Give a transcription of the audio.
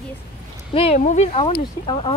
Wait, movies. I want to see.